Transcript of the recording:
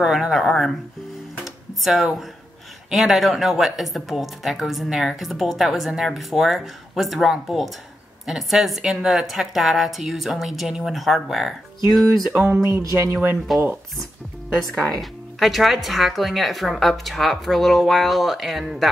Grow another arm. So, and I don't know what is the bolt that goes in there, because the bolt that was in there before was the wrong bolt. And it says in the tech data to use only genuine hardware. Use only genuine bolts. This guy. I tried tackling it from up top for a little while and that